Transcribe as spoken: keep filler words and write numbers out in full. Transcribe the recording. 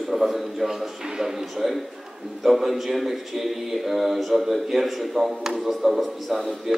Prowadzeniem działalności wydawniczej, to będziemy chcieli, żeby pierwszy konkurs został rozpisany w